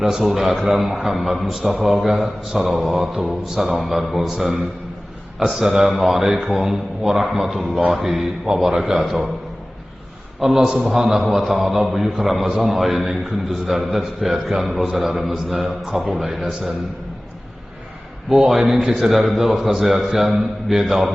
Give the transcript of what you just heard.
Rasuli Akram Muhammad Mustafoga salovatu salomlar bo'lsin. Assalomu alaykum va rahmatullohi va barakatuh. Alloh subhanahu va taolo buyuk Ramazon oyining kunduzlarida tutayotgan ro'zalarimizni qabul aylasin. Bu oyning kechalarida o'tkazayotgan bedor.